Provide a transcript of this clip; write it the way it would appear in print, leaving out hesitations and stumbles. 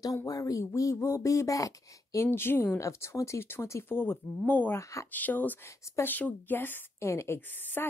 Don't worry, we will be back in June of 2024 with more hot shows, special guests, and exciting.